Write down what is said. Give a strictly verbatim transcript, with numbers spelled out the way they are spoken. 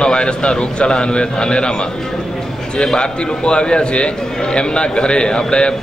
વાયરસના રોગચાળા અન્વયે ધાનેરામાં જે બહારથી લોકો આવ્યા છે એમના ઘરે આપણે.